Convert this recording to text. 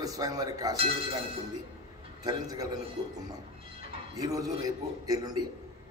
స్వామి వారి యొక్క ఆశీర్వచనాన్ని పొంది తరించగలరని కోరుకున్నాం. ఈరోజు, రేపు, ఎల్లుండి.